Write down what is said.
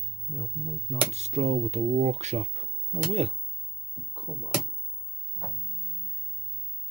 Now, it might not straw with the workshop. I will. Come on.